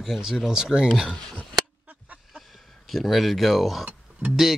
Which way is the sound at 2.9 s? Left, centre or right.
Centre.